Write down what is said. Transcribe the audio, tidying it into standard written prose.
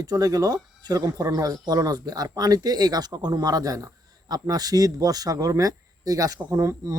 চলে গেল সেরকম ফলন আসবে। আর পানিতে এই গাছ কখনো মারা যায় না। আপনার শীত বর্ষা গরমে এই গাছ কখনো